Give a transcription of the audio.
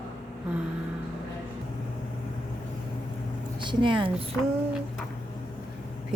아, 신의 한수.